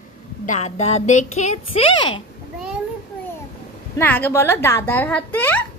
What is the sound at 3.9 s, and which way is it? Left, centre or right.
A woman's voice, centre.